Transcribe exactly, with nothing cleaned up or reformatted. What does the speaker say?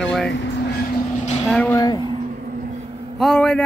Away. That way. All the way down.